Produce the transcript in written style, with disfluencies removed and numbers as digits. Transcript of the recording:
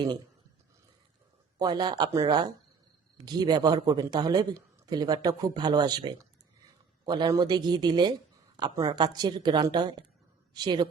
পয়লা আপনারা ঘি ব্যবহার করবেন, তাহলে ফ্লেভারটা খুব ভালো আসবে। কলার মধ্যে ঘি দিলে আপনার কাচ্চির গ্রানটা সেরকম।